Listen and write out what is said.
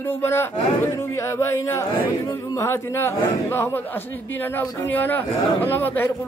ذنوبنا وذنوب آبائنا وذنوب أمهاتنا. اللهم أصلح ديننا ودنيانا. اللهم طهر.